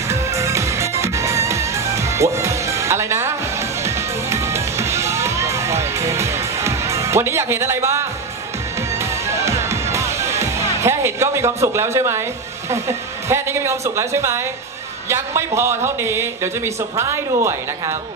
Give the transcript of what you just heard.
อะไรนะ วันนี้อยากเห็นอะไรบ้าง แค่เห็นก็มีความสุขแล้วใช่ไหม แค่นี้ก็มีความสุขแล้วใช่ไหม ยังไม่พอเท่านี้ เดี๋ยวจะมีเซอร์ไพรส์ด้วยนะครับ